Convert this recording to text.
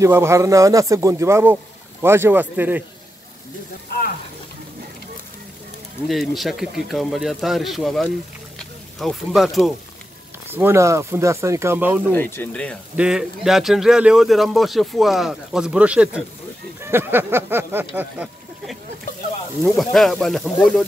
Vavo harina wana segondi vavo, waje wasterehi. Nde mishakiki kamba yatayarishiwa vani ha ufumbato. Simona fundi Hasani kamba unu. Nde atrendrea leo nde ramba shefu wa zibrosheti. Unu bwana Mbolo.